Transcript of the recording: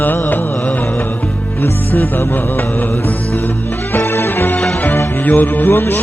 Isınamazsın. Yorgun.